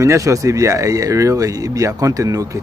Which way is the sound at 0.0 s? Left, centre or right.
Right.